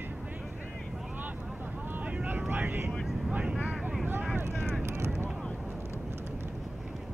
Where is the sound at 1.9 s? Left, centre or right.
Right.